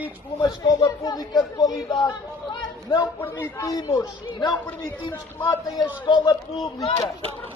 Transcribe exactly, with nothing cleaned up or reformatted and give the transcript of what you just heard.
Por uma escola pública de qualidade. Não permitimos, não permitimos que matem a escola pública.